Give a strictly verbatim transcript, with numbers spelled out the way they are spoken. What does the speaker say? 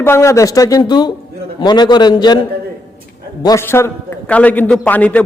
বাংলাদেশটা কিন্তু মনে করেন যে বর্ষার কালে কিন্তু পানিতে।